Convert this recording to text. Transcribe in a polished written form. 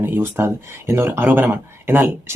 ഈ ഉസ്താദ് എന്നൊരു ആരോപണമാണ്. എന്നാൽ